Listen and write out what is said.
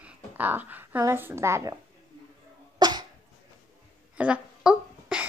Ja, han är sådär. Alltså, oh.